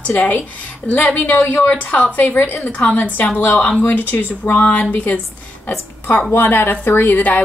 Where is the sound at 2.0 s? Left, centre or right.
Left.